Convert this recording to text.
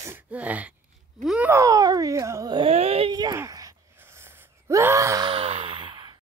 Mario! Yeah.